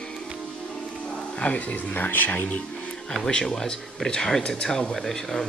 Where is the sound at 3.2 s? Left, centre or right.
Centre.